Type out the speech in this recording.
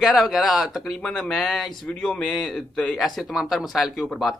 वगैरह वगैरह। तकरीबन मैं इस वीडियो में ऐसे तमाम तर मसाइल के ऊपर बात।